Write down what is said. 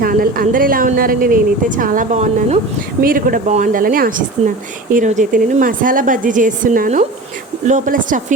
Channel. అందరు ఎలా ఉన్నారండి? నేనైతే చాలా బాగున్నాను. మీరు కూడా బాగుండాలని ఆశిస్తున్నాను. ఈరోజైతే నేను మసాలా బజ్జీ చేస్తున్నాను. లోపల స్టఫింగ్.